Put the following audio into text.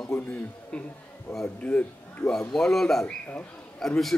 Ngi koy nuyu. Waaw, di la waaw, mooy loolu daal. Waaw. Arbitre.